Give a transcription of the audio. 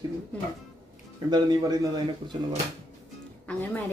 എന്താണ് നീ പറയുന്നത്? അതിനെ കുറിച്ചൊന്ന് പറയാം. അങ്ങനെ.